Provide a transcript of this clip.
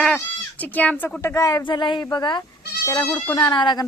चिक्की आमचा कुठं गायब झाला हे बघा, त्याला हुडकून आणावं लागेल.